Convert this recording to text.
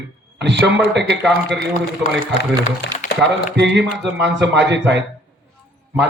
आणि 100% काम करेल एवढी मी तुम्हाला एक खात्री देतो, कारण तेही माझं माणसं माझेच आहेत.